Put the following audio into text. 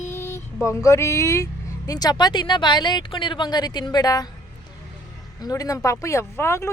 ಬಂಗಾರಿ, ನೀನು ಚಪಾತಿ ಇನ್ನ ಬಾಯಲ್ಲೇ ಇಟ್ಕೊಂಡಿರು ಬಂಗಾರಿ, ತಿನ್ಬೇಡ. ನೋಡಿ, ನಮ್ಮ ಪಾಪು ಯಾವಾಗಲೂ.